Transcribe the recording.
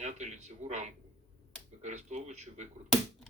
Зняти ліцеву рамку, використовуючи викрутку.